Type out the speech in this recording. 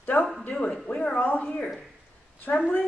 Don't do it. We are all here. Trembling.